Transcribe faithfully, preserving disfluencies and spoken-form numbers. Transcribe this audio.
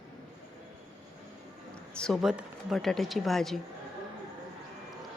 सोबत बटाट्याची भाजी.